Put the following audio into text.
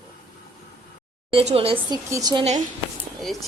চলে এসেছি কিচেনে।